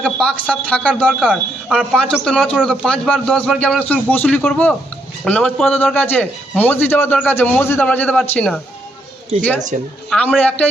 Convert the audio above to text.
পাক সাফ থাকার দরকার। আমরা পাঁচ ওয়াক্ত নামাজ পড়বো তো পাঁচবার 10 বার কি আমরা শুধু গোসলই করবো? নামাজ পড়ার দরকার আছে, মসজিদ যাওয়ার দরকার আছে, মসজিদ আমরা যেতে পারছি না। কি চাইছেন? আমরা একটাই।